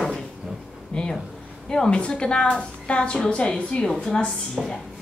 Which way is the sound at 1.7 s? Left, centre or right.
Centre.